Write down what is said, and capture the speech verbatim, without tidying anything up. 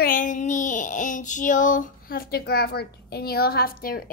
And, and she'll have to grab her, and you'll have to.